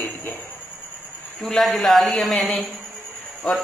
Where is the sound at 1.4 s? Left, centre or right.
Centre.